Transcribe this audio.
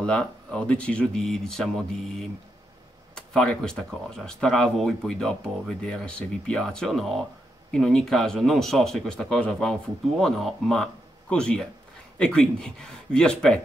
Ho deciso di, diciamo, di fare questa cosa. Starà a voi poi dopo vedere se vi piace o no. In ogni caso non so se questa cosa avrà un futuro o no, ma così è. E quindi vi aspetto.